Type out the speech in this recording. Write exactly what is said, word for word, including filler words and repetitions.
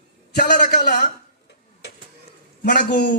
చాలా రకాల మనకు.